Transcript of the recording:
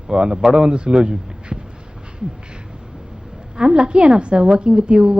அந்த படம் வந்து silver jubilee. I'm lucky enough, sir, working with you.